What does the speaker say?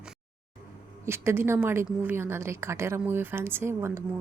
ಇಷ್ಟು ದಿನ ಮಾಡಿದ ಮೂವಿ ಒಂದಾದರೆ, ಕಾಟೇರ ಮೂವಿ ಫ್ಯಾನ್ಸೇ ಒಂದು ಮೂವಿ.